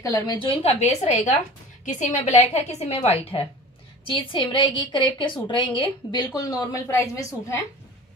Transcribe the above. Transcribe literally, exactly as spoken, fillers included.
Colour में जो इनका बेस रहेगा, किसी में ब्लैक है, किसी में व्हाइट है, चीज सेम रहेगी। क्रेप के सूट रहेंगे, बिल्कुल नॉर्मल प्राइस में सूट है।